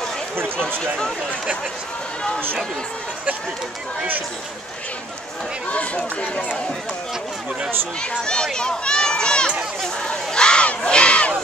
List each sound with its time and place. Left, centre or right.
0.4 s speech: right
5.7 s speech: left
8.2 s speech: centre
10.0 s crowd: centre